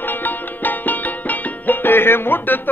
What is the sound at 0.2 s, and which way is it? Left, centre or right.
Music, left.